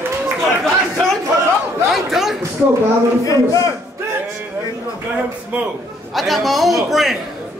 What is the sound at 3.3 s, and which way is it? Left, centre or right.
Speech, left.